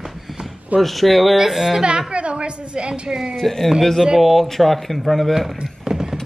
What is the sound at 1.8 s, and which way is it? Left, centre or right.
Speech, right.